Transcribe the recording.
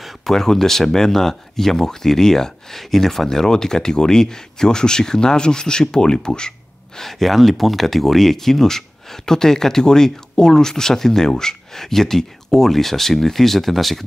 που έρχονται σε μένα για μοχθηρία, είναι φανερό ότι κατηγορεί και όσους συχνάζουν στους υπόλοιπους. Εάν λοιπόν κατηγορεί εκείνους, τότε κατηγορεί όλους τους Αθηναίους, γιατί όλοι σας συνηθίζετε να συχνάζετε.